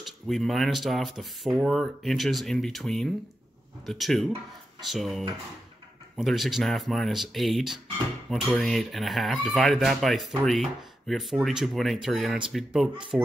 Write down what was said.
We minused off the 4 inches in between the two. So 136 and a half minus 8, 128 and a half. Divided that by 3, we get 42.83, and it's about 4.